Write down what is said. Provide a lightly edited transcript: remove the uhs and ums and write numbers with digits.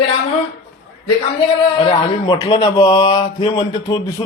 राहा म्हणून ते काम नाही करा. अरे, आम्ही म्हटलं ना बा, ते म्हणते तो दिसून.